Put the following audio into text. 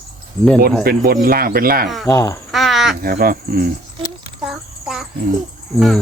เน้น บนเป็นบนล่างเป็นล่าง นะครับเนาะ อืม อืม